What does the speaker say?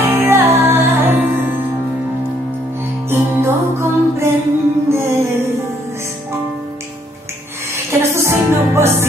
Y no comprendes que no es tu signo.